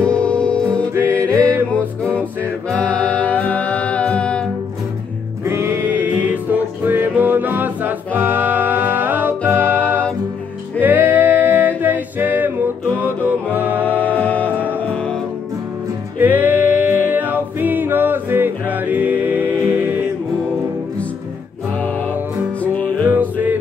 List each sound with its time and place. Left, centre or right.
0.0 s music: centre
5.4 s music: right
13.8 s music: centre
16.2 s music: right
22.6 s music: centre
23.0 s music: right